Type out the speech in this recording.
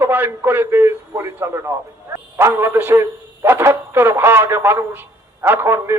বাস্তবায়ন করে দেশ পরিচালনা হবে। বাংলাদেশের 75 ভাগ মানুষ এখন।